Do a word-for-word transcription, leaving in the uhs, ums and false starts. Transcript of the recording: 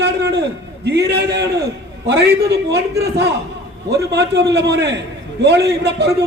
നാണ്, ജീരാജാണ് പറയുന്നത്, കോൺഗ്രസാ. ഒരു മാറ്റവുമില്ല മോനെ. ജോളി ഇവിടെ പറഞ്ഞു.